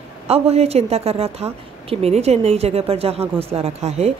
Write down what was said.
अब वह यह चिंता कर रहा था कि मैंने नई जगह पर जहाँ घोंसला रखा है।